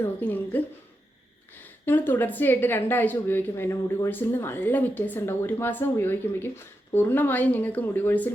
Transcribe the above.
നോക്കി നിങ്ങൾ തുടർച്ചയായിട്ട് 2 ആഴ്ച ഉപയോഗിക്കുമ്പോൾ എന്നെ മുടി കൊഴിച്ചിലിന് നല്ല വ്യത്യാസം ഉണ്ടാവും. ഒരു മാസം ഉപയോഗിക്കുമ്പോഴേക്കും പൂർണ്ണമായും നിങ്ങൾക്ക് മുടി കൊഴിച്ചിൽ.